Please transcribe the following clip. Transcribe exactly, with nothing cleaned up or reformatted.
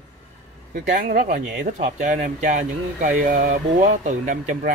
Cái cán rất là nhẹ, thích hợp cho anh em tra những cây búa từ năm trăm gram.